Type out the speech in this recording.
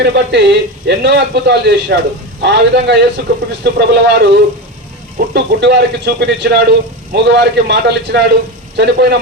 బట్టి ఎన్నో అద్భుతాలు చేసినాడు. ఆ విధంగా యేసు క్రీస్తు ప్రభుల వారు పుట్టు గుడ్డివారికి చూపునిచ్చినాడు, మూగవారికి మాటలు ఇచ్చినాడు, చనిపోయిన.